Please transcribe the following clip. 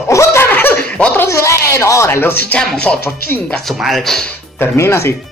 Otro dice, bueno, ahora los echamos otro, chinga su madre. Termina así.